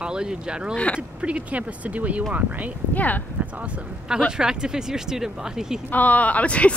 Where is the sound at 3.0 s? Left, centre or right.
Left.